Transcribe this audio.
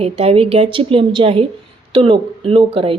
त्यावेळी गॅसची फ्लेम जी आहे तो लो लो करायची.